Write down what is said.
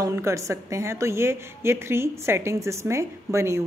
कर सकते हैं। तो ये 3 सेटिंग्स इसमें बनी हुई।